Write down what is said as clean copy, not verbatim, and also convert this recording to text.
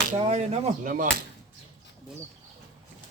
નમઃ. નમઃ.